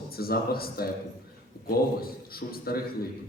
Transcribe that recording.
Це запах степу, у когось шум старих лип.